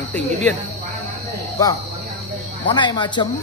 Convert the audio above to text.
Tỉnh Điện Biên. Vâng, món này mà chấm.